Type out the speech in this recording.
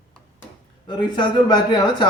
Rechargeable ബാറ്ററിയാണ്.